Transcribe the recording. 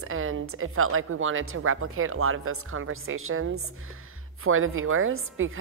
And it felt like we wanted to replicate a lot of those conversations for the viewers.